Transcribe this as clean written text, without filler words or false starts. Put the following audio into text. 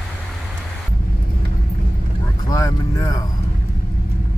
We're climbing now.